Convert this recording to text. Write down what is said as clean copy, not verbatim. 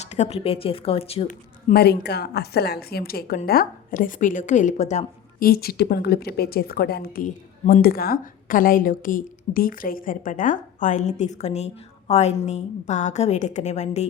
ఫాస్ట్గా ప్రిపేర్ చేసుకోవచ్చు. మరి ఇంకా అస్సలు ఆలస్యం చేయకుండా రెసిపీలోకి వెళ్ళిపోదాం. ఈ చిట్టి పునుగులు ప్రిపేర్ చేసుకోవడానికి ముందుగా కళాయిలోకి డీప్ ఫ్రై సరిపడా ఆయిల్ని తీసుకొని ఆయిల్ని బాగా వేడెక్కనివ్వండి.